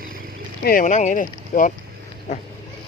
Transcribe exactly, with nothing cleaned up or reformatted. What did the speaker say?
นี่มานั่งนี้ดิพี่ออส อ่ะ